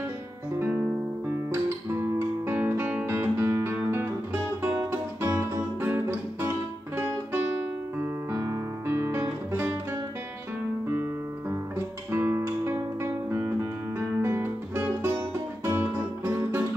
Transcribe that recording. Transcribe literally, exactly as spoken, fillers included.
(no speech)